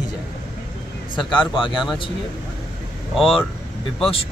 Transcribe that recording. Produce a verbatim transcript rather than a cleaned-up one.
जाए। सरकार को आगे आना चाहिए और विपक्ष।